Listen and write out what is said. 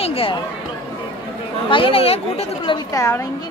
எங்க பையனை ஏன் கூட்டத்துக்குள்ள விட்ட? அவனை இங்கே.